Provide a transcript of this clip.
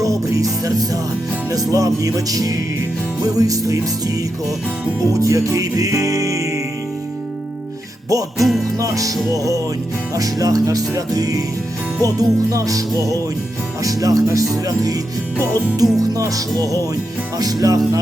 Хоробрі серця, незламні мечі, ми вистоїм стійко будь-який бій. Бо дух наш вогонь, а шлях наш святий, бо дух наш вогонь, а шлях наш святий, бо дух наш вогонь, а шлях наш.